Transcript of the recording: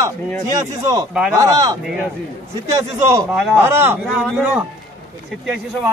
8600 12, 8700 12। 8700।